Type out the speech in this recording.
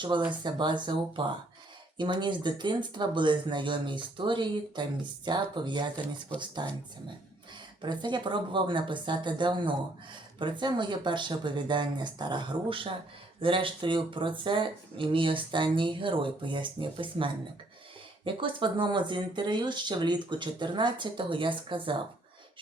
База УПА, і мені з дитинства були знайомі історії та місця, пов'язані з повстанцями. Про це я пробував написати давно. Про це моє перше оповідання «Стара груша», зрештою, про це і мій останній герой, пояснює письменник. Якось в одному з інтерв'ю ще влітку 14-го я сказав,